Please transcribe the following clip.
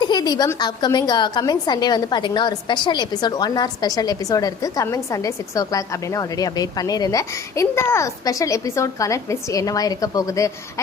Deepam upcoming coming Sunday வந்து பார்த்தீங்கன்னா ஒரு special episode, 1 hour special episode இருக்குது. Coming Sunday 6 o'clock அப்படின்னு ஆல்ரெடி அப்டேட் பண்ணியிருந்தேன். இந்த ஸ்பெஷல் எபிசோட்கான ட்விஸ்ட் என்னவா இருக்க போகுது?